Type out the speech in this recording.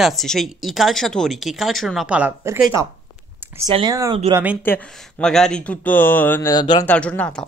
Ragazzi, cioè i calciatori che calciano una palla, per carità, si allenano duramente magari tutto durante la giornata.